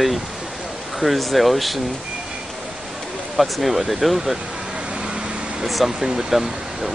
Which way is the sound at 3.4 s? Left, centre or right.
Centre.